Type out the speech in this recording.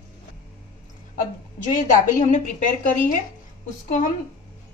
अब जो ये दाबेली हमने प्रिपेयर करी है उसको हम